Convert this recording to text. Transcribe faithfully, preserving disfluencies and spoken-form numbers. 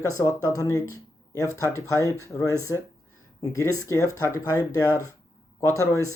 কাছে অত্যাধুনিক F thirty five রয়েছে। গ্রিসকে F thirty five দেওয়ার কথা রয়েছে।